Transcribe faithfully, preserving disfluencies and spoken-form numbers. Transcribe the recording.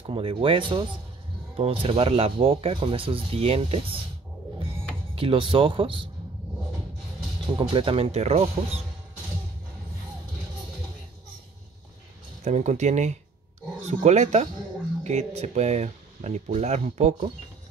Como de huesos. Podemos observar la boca con esos dientes. Aquí los ojos son completamente rojos. También contiene su coleta, que se puede manipular un poco.